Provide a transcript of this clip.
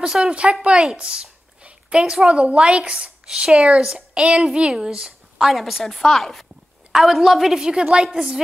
Episode of TechBytes. Thanks for all the likes, shares, and views on episode 5. I would love it if you could like this